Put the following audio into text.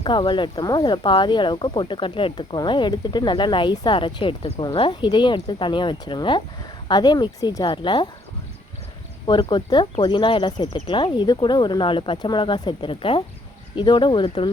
அவல் எடுத்தோமோ அதில் பாதி அளவுக்கு பொட்டுக்கடலை எடுத்துக்கோங்க. எடுத்துகிட்டு நல்லா நைஸாக அரைச்சி எடுத்துக்கோங்க. இதையும் எடுத்து தனியாக வச்சுருங்க. அதே மிக்சி ஜாரில் ஒரு கொத்து புதினா இலை சேர்த்துக்கலாம். இது கூட ஒரு 4 பச்சை மிளகாய் சேர்த்துருக்கேன். இதோட ஒரு துண்டு.